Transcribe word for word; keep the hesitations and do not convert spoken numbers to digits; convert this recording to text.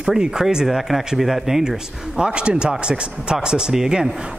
Pretty crazy that that can actually be that dangerous. Oxygen toxic, toxicity, again,